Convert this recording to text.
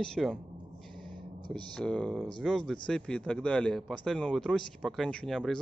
То есть звезды, цепи и так далее. Поставили новые тросики, пока ничего не обрезали.